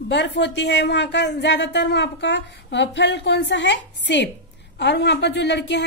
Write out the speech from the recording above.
बर्फ होती है। वहाँ का ज्यादातर वहाँ का फल कौन सा है? सेब। और वहाँ पर जो लड़कियां।